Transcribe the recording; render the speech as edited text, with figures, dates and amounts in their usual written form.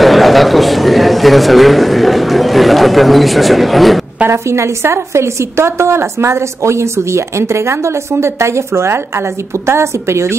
A datos que quieran saber de la propia administración. Para finalizar, felicitó a todas las madres hoy en su día, entregándoles un detalle floral a las diputadas y periodistas.